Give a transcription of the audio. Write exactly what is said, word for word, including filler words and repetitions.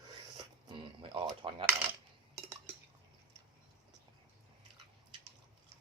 อืมไม่ออกช้อนงัดเอาอะ